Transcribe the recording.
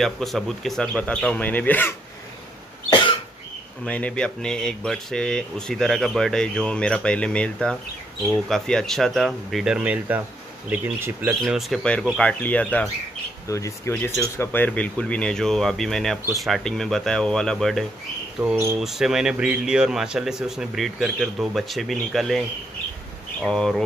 आपको सबूत के साथ बताता हूँ। मैंने भी अपने एक बर्ड से, उसी तरह का बर्ड है जो मेरा पहले मेल था, वो काफ़ी अच्छा था, ब्रीडर मेल था, लेकिन छिपकली ने उसके पैर को काट लिया था, तो जिसकी वजह से उसका पैर बिल्कुल भी नहीं, जो अभी मैंने आपको स्टार्टिंग में बताया वो वाला बर्ड है। तो उससे मैंने ब्रीड ली और माशाल्लाह से उसने ब्रीड कर कर 2 बच्चे भी निकाले और वो।